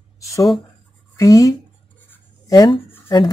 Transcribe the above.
So P N and.